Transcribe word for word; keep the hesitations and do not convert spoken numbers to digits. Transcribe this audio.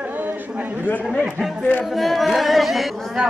Жіберді ме? Жіп берді ме?